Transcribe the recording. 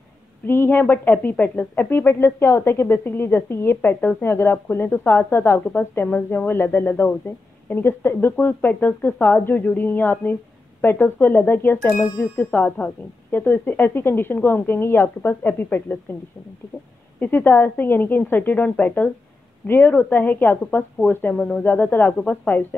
Free हैं but epipetalous. Epipetalous क्या होता है कि बेसिकली जैसे ये पेटल्स हैं, अगर आप खोलें तो साथ साथ आपके पास स्टेमन्स जो हैं वो लदा लदा हो जाए, यानी कि बिल्कुल पेटल्स के साथ जो जुड़ी हुई हैं, आपने पेटल्स को लदा किया, स्टेमन्स भी उसके साथ आ गई, ठीक है। तो ऐसी कंडीशन को हम कहेंगे ये आपके पास एपीपेटलस कंडीशन है, ठीक है। इसी तरह से यानी कि inserted on petals, rare होता है कि आपके पास 4 स्टेमन हो, ज़्यादातर आपके पास 5।